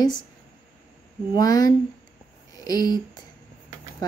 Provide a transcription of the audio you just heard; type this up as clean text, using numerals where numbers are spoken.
Is 1, 8,